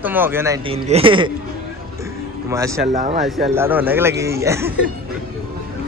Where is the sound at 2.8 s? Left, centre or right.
Right.